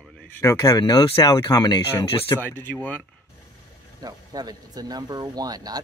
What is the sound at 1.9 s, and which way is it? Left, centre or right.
Speech, left.